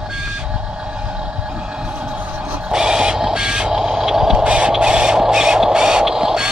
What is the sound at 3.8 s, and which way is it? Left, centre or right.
Radio, centre.